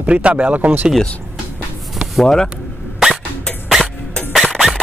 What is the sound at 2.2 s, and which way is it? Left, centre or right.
Speech, centre.